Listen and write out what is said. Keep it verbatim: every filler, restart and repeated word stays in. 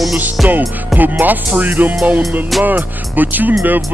The stove. Put my freedom on the line, but you never.